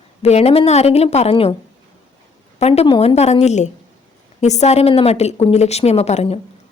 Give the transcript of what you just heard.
വേണമെന്ന് ആരെങ്കിലും പറഞ്ഞോ? പണ്ട് മോൻ പറഞ്ഞില്ലേ? നിസ്സാരമെന്ന മട്ടിൽ കുഞ്ഞുലക്ഷ്മി അമ്മ പറഞ്ഞു.